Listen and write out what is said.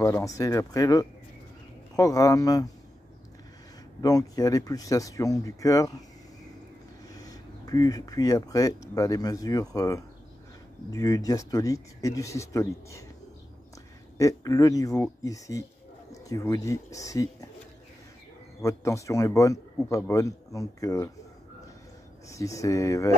On va lancer après le programme. Donc il y a les pulsations du cœur, puis après les mesures du diastolique et du systolique. Et le niveau ici qui vous dit si votre tension est bonne ou pas bonne. Donc si c'est vert.